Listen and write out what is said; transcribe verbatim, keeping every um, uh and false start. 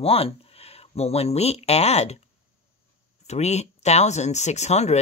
one. Well, when we add three thousand six hundred.